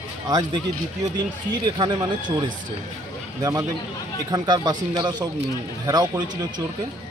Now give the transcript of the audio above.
আজ দেখি দ্বিতীয় দিন ফির এখানে মানে চোর এসছে। যে আমাদের এখানকার বাসিন্দারা সব ঘেরাও করেছিল চোরকে।